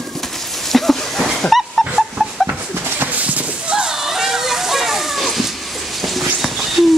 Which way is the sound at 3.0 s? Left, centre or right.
Right.